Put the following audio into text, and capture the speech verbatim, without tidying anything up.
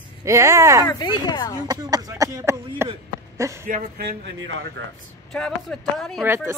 Yeah. R V gal. YouTubers, I can't believe it. Do you have a pen? I need autographs. Travels with Dottie. We're at the